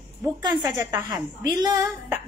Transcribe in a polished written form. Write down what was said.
Bukan saja tahan. Bila tak